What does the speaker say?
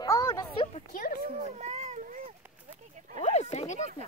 Oh, the super cutest one. Wait a second, that's not.